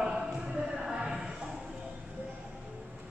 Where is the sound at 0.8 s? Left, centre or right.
Centre.